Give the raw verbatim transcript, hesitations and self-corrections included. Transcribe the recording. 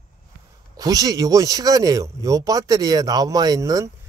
구십, 이건 시간이에요. 요 배터리에 남아있는.